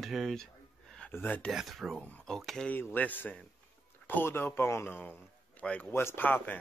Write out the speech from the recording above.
Entered the death room. Okay, listen. Pulled up on them. Like, what's poppin'?